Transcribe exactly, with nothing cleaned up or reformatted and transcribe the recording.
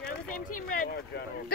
You're on the same team, Red.